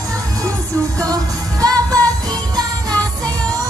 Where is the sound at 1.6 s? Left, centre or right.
Right.